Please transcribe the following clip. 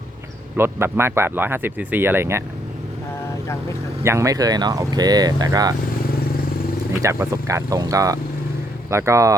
รถแบบมากกว่า 150ซีซีอะไรอย่างเงี้ย ยังไม่เคย ยังไม่เคยเนาะโอเค แต่ก็ นี่จากประสบการณ์ตรงก็ แล้วก็